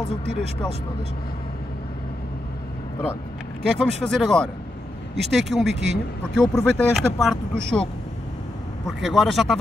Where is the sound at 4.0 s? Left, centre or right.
Centre.